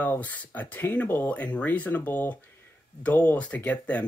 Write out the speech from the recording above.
Attainable and reasonable goals to get them